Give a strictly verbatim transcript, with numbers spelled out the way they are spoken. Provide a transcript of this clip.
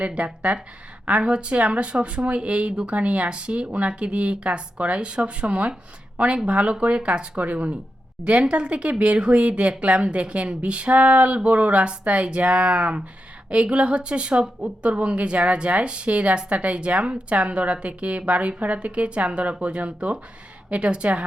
Doctor. আর হচ্ছে আমরা সব সময় এই দোকানেই আসি, ওনাকে দিয়েই কাজ করাই সব সময়, অনেক ভালো করে কাজ করে উনি। ডেন্টাল থেকে বের হয়েই দেখলাম, দেখেন বিশাল বড় রাস্তায় জ্যাম। এইগুলো হচ্ছে সব উত্তরবঙ্গে যারা যায় সেই রাস্তাটাই জ্যাম, চান্দরা থেকে বারুইপাড়া থেকে চান্দরা পর্যন্ত। এটা হচ্ছে।